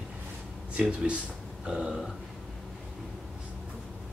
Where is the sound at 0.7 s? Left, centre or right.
Right.